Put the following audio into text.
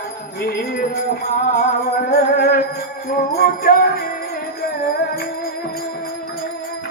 वीर मावळे तू. देई.